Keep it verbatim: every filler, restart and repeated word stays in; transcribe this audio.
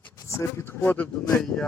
Це підходив до неї я.